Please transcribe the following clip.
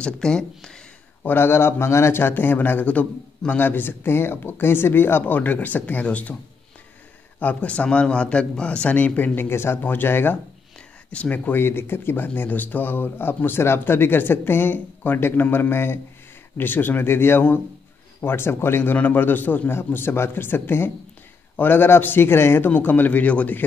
सकते हैं। और अगर आप मंगाना चाहते हैं बना करके तो मंगा भी सकते हैं, आप कहीं से भी आप ऑर्डर कर सकते हैं दोस्तों। आपका सामान वहाँ तक बआसानी पेंटिंग के साथ पहुँच जाएगा, इसमें कोई दिक्कत की बात नहीं दोस्तों। और आप मुझसे राब्ता भी कर सकते हैं, कॉन्टैक्ट नंबर मैं डिस्क्रिप्शन में दे दिया हूँ, व्हाट्सएप कॉलिंग दोनों नंबर दोस्तों, उसमें आप मुझसे बात कर सकते हैं। और अगर आप सीख रहे हैं तो मुकम्मल वीडियो को देखें।